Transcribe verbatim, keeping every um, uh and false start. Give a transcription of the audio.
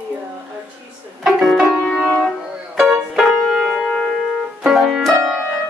Uh, artiste. Oh, yeah.